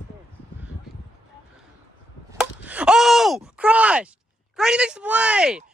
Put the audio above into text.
Oh! Crushed! Grady makes the play!